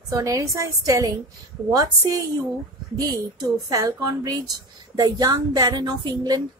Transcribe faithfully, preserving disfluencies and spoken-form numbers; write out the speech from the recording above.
So Nerissa is telling, what say you thee to Falconbridge, the young baron of England?